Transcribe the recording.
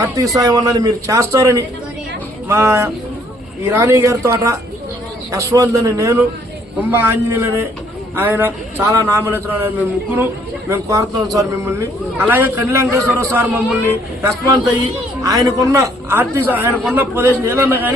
ఆర్థిక సాయం అన్నది మీరు చేస్తారని మా ఈ రాణి గారి తోట యశ్వంత్ అని నేను, కుంభ ఆంజనేయులని ఆయన చాలా నామలేత్రాలు మేము ముగ్గురు మేము కోరుతున్నాం సార్ మిమ్మల్ని. అలాగే కన్నిలంకేశ్వర సార్ మమ్మల్ని రెస్పాన్స్ అయ్యి ఆయనకున్న ఆర్థిక ఆయనకున్న పొజిషన్ ఏదన్నా కానీ.